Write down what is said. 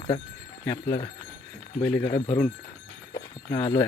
आणि आपलं बैलगाडा भरून आपण आलो आहे.